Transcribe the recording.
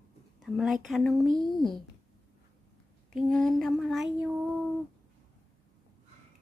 ทำอะไรคะน้องมี่ พี่เงินทำอะไรอยู่?